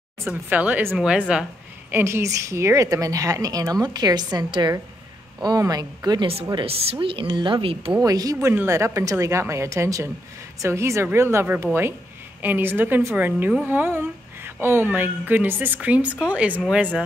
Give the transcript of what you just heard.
Some fella is Mweza, and he's here at the Manhattan Animal Care Center. Oh my goodness, what a sweet and lovey boy. He wouldn't let up until he got my attention. So he's a real lover boy, and he's looking for a new home. Oh my goodness, this cream skull is Mweza.